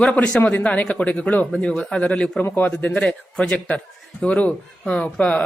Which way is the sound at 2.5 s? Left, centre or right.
Left.